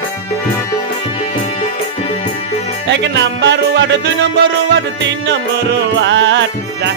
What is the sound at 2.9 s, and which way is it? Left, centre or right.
Music, right.